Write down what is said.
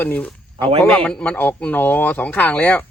ต้นนี้ เอาไว้ เพราะว่ามันออกหนอสองข้างแล้ว